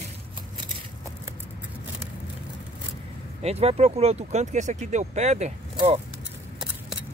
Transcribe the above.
A gente vai procurar outro canto, que esse aqui deu pedra, ó.